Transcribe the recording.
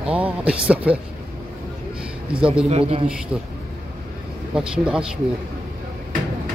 Aa, Isabel. Isabel'in modu düştü. Bak şimdi açmıyor.